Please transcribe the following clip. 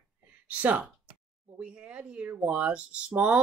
So, what we had here was small